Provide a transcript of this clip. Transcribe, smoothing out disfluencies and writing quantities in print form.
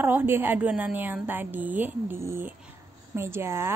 Taruh deh adonan yang tadi di meja.